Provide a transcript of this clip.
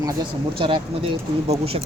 माझ्या समोरच्या रॅकमध्ये तुम्ही बघू शकता.